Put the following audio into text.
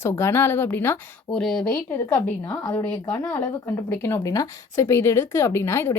so கன அளவு அப்படின்னா ஒரு வெயிட் இருக்குது அப்படின்னா அதோடைய கன அளவு கண்டுபிடிக்கணும் அப்படின்னா, ஸோ இப்போ இது இருக்குது அப்படின்னா இதோடைய